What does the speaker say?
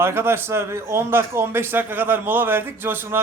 Arkadaşlar bir 10 dakika 15 dakika kadar mola verdik. Coşkun.